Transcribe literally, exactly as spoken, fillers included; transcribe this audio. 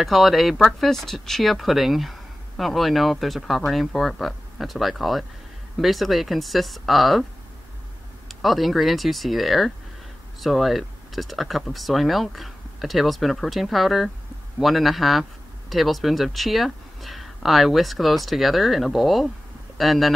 I call it a breakfast chia pudding. I don't really know if there's a proper name for it, but that's what I call it. Basically, it consists of all the ingredients you see there. So I just a cup of soy milk, a tablespoon of protein powder, one and a half tablespoons of chia. I whisk those together in a bowl, and then